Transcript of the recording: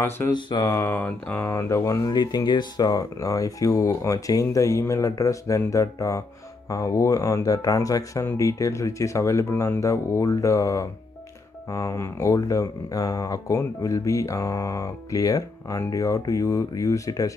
Process, the only thing is if you change the email address, then that the transaction details which is available on the old account will be clear, and you have to use it as.